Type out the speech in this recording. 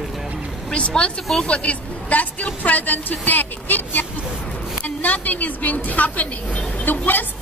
Responsible for this, they're still present today and nothing is being happening. The worst.